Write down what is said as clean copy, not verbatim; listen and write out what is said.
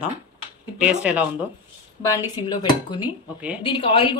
Taste ఎలా ఉందో. బాండి సిమ్లో పెట్టుకుని ఓకే. దీనికి ఆయిల్.